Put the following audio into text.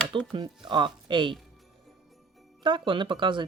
А тут A. Так, вони показують.